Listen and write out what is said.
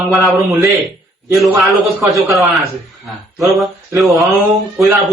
મંગવાના આપણું મૂલ્ય એ લોકો આ લોકો જ ખર્ચો કરવાના છે. બરોબર, એટલે હોવાનું કોઈ.